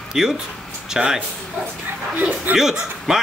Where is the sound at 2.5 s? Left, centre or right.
Centre.